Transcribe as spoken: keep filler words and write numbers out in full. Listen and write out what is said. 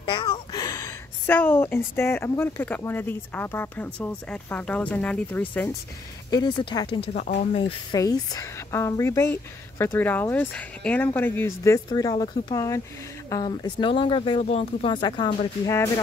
Now. So instead, I'm gonna pick up one of these eyebrow pencils at five dollars and ninety-three cents. It is attaching to the Almay Face um, rebate for three dollars. And I'm gonna use this three dollar coupon. Um, it's no longer available on coupons dot com, but if you have it